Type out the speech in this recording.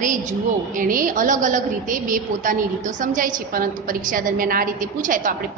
જુઓ, એણે અલગ અલગ રીતે બે પોતાની રીતો સમજાય છે, પરંતુ પરીક્ષા દરમિયાન આ રીતે પૂછાય તો આપણે.